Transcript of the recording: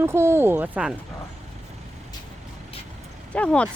ครูว่าซั่น จะฮอด